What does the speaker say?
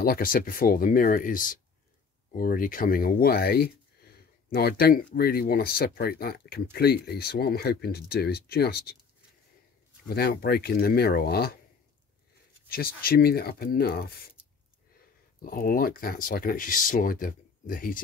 Like I said before, the mirror is already coming away. Now I don't really want to separate that completely, so what I'm hoping to do is just, without breaking the mirror, just jimmy that up enough. I like that, so I can actually slide the heated